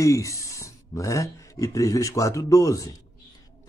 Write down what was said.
Não é? E 3 vezes 4, 12.